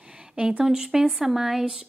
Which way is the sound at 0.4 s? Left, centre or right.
Right.